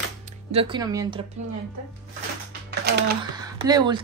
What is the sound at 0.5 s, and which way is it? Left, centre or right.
Speech, centre.